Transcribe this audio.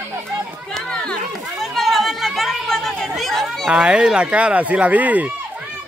Ahí la cara, sí la vi.